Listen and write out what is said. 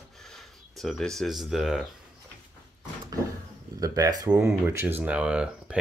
So this is the bathroom, which is now a